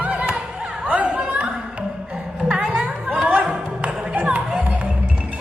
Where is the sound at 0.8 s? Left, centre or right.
Right.